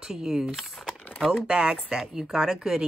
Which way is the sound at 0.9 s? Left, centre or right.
Centre.